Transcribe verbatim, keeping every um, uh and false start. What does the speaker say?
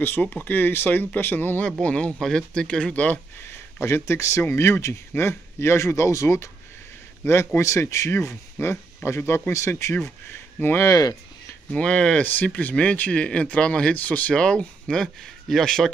Pessoa, porque isso aí não presta não, não é bom não. A gente tem que ajudar, a gente tem que ser humilde, né? E ajudar os outros, né? Com incentivo, né? Ajudar com incentivo. Não é, não é simplesmente entrar na rede social, né? E achar